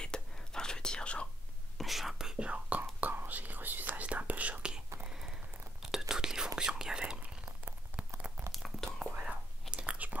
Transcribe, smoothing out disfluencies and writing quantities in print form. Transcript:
Enfin, je veux dire, genre, je suis un peu, genre, quand j'ai reçu ça, j'étais un peu choquée de toutes les fonctions qu'il y avait. Donc voilà, je pense.